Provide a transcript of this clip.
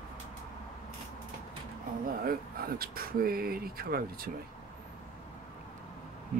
Although, that looks pretty corroded to me.